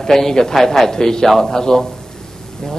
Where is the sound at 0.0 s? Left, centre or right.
Centre.